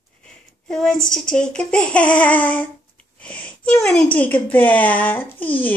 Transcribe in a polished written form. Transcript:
Who wants to take a bath? You want to take a bath?